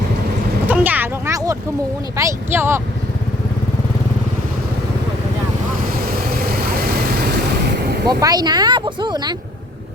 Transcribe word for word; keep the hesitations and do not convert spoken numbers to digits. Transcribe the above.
บ่ต้องอยากดอกนะอวดคือหมูนี่ไปเกี่ยวออก บ่ไปนะบ่ซื้อนะ